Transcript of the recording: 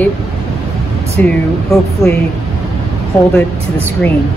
To hopefully hold it to the screen.